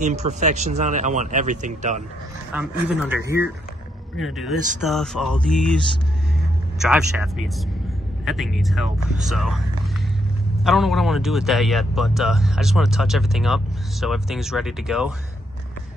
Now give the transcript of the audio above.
Imperfections on it. I want everything done. Even under here, we're gonna do this stuff, all these. Drive shaft needs, that thing needs help. So I don't know what I want to do with that yet, but I just want to touch everything up so everything's ready to go.